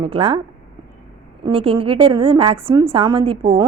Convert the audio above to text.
பண்ணிக்கலாம். இன்றைக்கி எங்ககிட்ட இருந்தது மேக்ஸிமம் சாமந்தி பூவும்.